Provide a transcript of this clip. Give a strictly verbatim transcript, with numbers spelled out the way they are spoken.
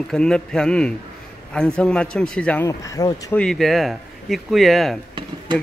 건너편 안성맞춤 시장 바로 초입에 입구에.